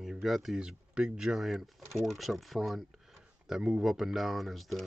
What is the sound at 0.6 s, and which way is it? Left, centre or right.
Speech, centre.